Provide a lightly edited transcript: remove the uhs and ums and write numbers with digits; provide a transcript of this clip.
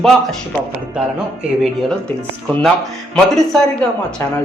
శుభ అశుభ ఫలితాలను ఈ వీడియోలో తెలుసుకుందాం. మొదటిసారిగా మా ఛానల్